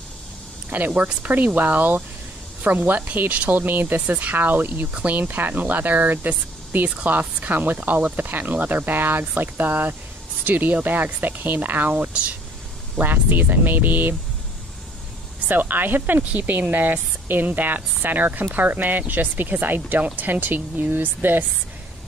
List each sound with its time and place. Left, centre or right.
0.7 s speech: right
11.9 s speech: right
13.0 s speech: right
15.4 s speech: right